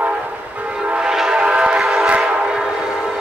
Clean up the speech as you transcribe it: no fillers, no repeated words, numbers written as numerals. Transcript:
(no speech)